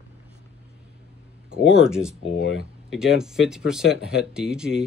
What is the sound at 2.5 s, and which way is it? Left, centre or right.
Speech, centre.